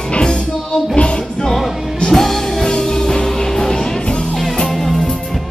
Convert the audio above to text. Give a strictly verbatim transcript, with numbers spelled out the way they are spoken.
This old woman's gonna try to out of my mind, 'cause she's all woman.